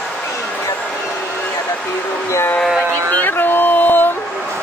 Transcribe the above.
Ingat nih, ada tea roomnya. Lagi tea room.